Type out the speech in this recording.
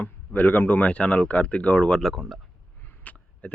Welcome to my channel Karthik Goud Vadlakonda. అయితే